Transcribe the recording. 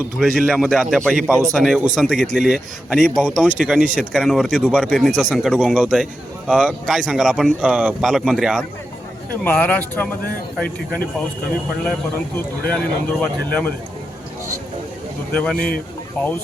धुळे जिल्ह्यामध्ये अद्यापही पावसाने उसंत घेतलेली आहे आणि बहुतांश ठिकाणी शेतकऱ्यांवरती दुबार पेरणीचं संकट गोंगावत आहे. काय सांगाल, आपण पालकमंत्री आहात? महाराष्ट्रामध्ये काही ठिकाणी पाऊस कमी पडला आहे, परंतु धुळे आणि नंदुरबार जिल्ह्यामध्ये दुर्दैवाने पाऊस.